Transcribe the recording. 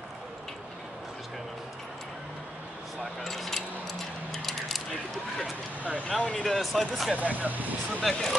Just kind of slack out of this. Make it. All right, now we need to slide this guy back up. Slip back in.